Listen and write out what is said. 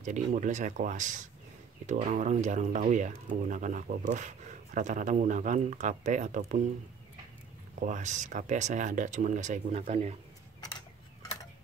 Jadi modelnya saya koas. Itu orang-orang jarang tahu ya menggunakan Aquabrof, rata-rata menggunakan KP ataupun koas. KP saya ada, cuman nggak saya gunakan ya.